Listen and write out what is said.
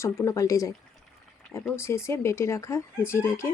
সম্পূর্ণ পাল্টে যায়। এবং শেষে বেটে রাখা জিরেকে।